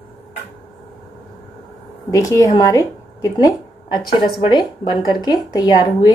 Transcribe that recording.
देखिए हमारे कितने अच्छे रसबड़े बन करके तैयार हुए।